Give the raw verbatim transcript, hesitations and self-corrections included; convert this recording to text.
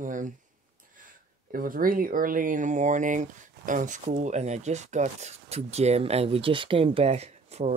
Um, it was really early in the morning on school, and I just got to gym, and we just came back for.